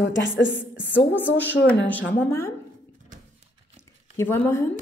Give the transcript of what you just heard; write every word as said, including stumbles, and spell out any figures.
Das ist so, so schön. Dann schauen wir mal. Hier wollen wir hin.